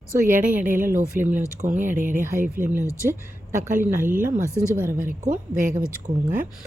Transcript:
So இடையில low ஃப்ளேமில் வச்சுக்கோங்க, இடையிடையே ஹை ஃப்ளேமில் வச்சு தக்காளி நல்லா மசிஞ்சு வர வரைக்கும் வேக வச்சுக்கோங்க.